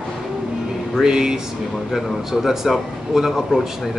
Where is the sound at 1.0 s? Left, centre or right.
Centre.